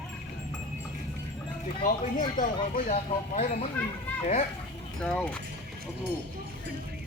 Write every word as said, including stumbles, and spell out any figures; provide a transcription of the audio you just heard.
ที่เขาไปเฮี้ยนเจ้าเขาก็อยากเขาไปแล้วมันแฉะเจ้าเอาถูก.